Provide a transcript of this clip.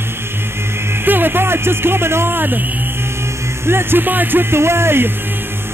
Feel the vibe just coming on. Let your mind drift away.